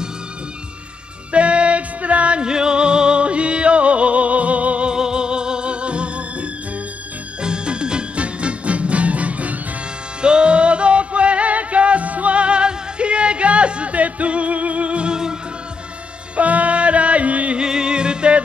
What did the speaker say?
Te extraño yo. Todo fue casual, llegaste tú para irte.